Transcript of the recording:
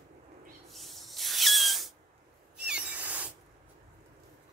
(no speech)